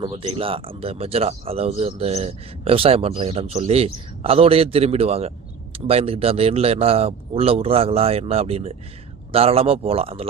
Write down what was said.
பார்த்தீங்களா, அந்த மஜ்ரா, அதாவது அந்த விவசாயம் பண்ணுற இடம்னு சொல்லி அதோடையே திரும்பிடுவாங்க பயந்துக்கிட்டு. அந்த எண்ணில் என்ன உள்ளே விட்றாங்களா என்ன அப்படின்னு. தாராளமாக போகலாம். அந்த.